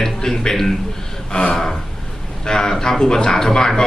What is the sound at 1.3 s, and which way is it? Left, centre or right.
A man's voice, left.